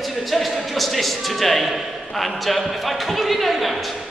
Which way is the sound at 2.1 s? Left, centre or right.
Centre.